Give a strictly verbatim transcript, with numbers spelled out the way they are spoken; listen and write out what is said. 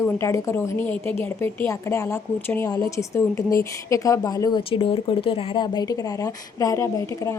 ఉంటాడు. ఇక రోహిణి అయితే గడపెట్టి అక్కడే అలా కూర్చొని ఆలోచిస్తూ ఉంటుంది. ఇక బాలు వచ్చి డోర్ కొడుతూ రారా బయటికి రారా, రారా బయటకు రా.